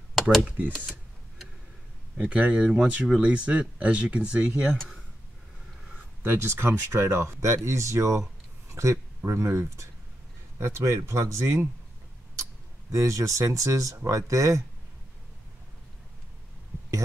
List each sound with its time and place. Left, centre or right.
0.4 s speech: right
2.1 s speech: centre
5.9 s speech: right
12.9 s speech: right